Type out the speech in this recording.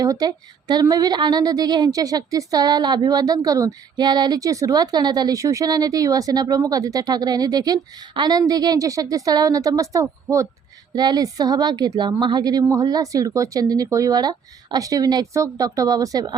होते. धर्मवीर आनंद दिघे यांच्या शक्तीस्थळाला अभिवादन करून या रॅलीची सुरुवात करण्यात आली. शिवसेना नेते, युवासेना प्रमुख आदित्य ठाकरे यांनी देखील आनंद दिघे यांच्या शक्तीस्थळावर नतमस्तक होत रॅलीत सहभाग घेतला. महागिरी मोहल्ला, सिडको, चंदिनी कोळीवाडा, अष्टविनायक चौक, डॉक्टर बाबासाहेब.